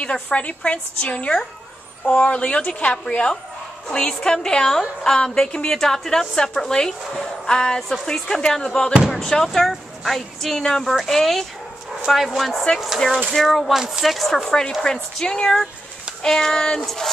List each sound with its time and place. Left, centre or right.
0.0 s a woman's voice: left; by 10.6 s centre
10.6 s a woman's voice: centre
13.7 s a woman's voice: centre